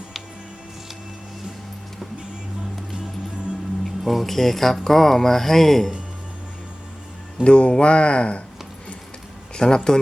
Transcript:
โอเคครับก็มาให้ ดูว่า สำหรับตัว